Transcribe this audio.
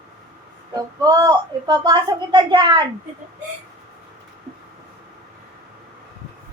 Ito po, ipapasok kita dyan.